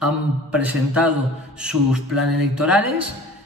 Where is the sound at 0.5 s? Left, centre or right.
Centre.